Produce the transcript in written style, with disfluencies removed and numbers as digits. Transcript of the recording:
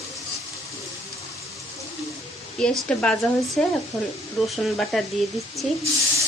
পেঁয়াজটা ভাজা হয়েছে, এখন রসুন বাটা দিয়ে দিচ্ছি।